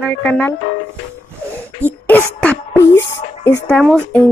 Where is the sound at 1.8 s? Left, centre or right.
Centre.